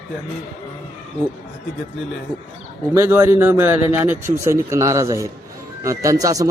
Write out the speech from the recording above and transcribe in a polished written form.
त्यांनी हाती घेतलेले आहे. उमेदवारी न मिळाल्याने अनेक शिवसैनिक नाराज आहेत. त्यांचं असं.